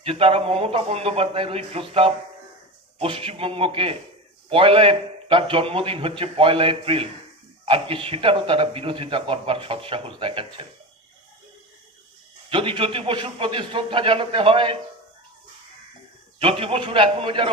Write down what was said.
যে তারা মমতা বন্দ্যোপাধ্যায়ের ওই প্রস্তাব পশ্চিমবঙ্গকে তার জন্মদিন হচ্ছে 1 এপ্রিল, আজকে সেটারও তারা বিরোধিতা করবার সৎসাহস দেখাচ্ছেন। যদি জ্যোতি বসুর প্রতি শ্রদ্ধা জানাতে হয়, জ্যোতি বসুর এখনো যারা